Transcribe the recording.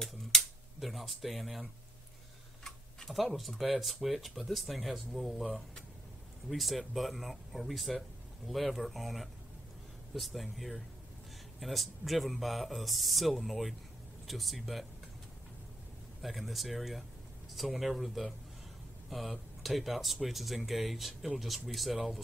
And they're not staying in. I thought it was a bad switch, but this thing has a little reset button or reset lever on it. This thing here, and that's driven by a solenoid that you'll see back in this area. So whenever the tape out switch is engaged, it'll just reset all the